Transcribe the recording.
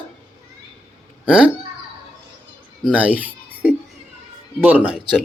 हां, नाही, बरं नाही, चल.